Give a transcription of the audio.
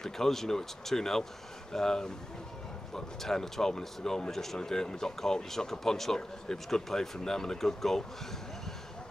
Because, you know, it's 2-0, but 10 or 12 minutes to go, and we're just trying to do it, and we got caught with the sucker punch. Look, it was good play from them and a good goal.